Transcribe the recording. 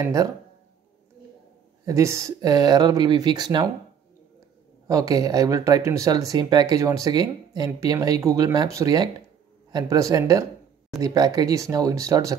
Enter. This error will be fixed now. Okay, I will try to install the same package once again, npm I Google Maps React, and press enter. The package is now installed.